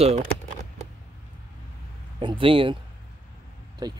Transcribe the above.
So, and then take